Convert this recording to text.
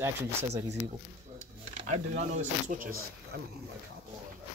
Actually just says that he's evil. I did not know they sold Switches. I'm my problem.